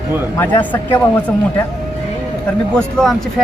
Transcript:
माझ्या सख्या भावाचं मोठ्या. तर मी बसलो, आमची.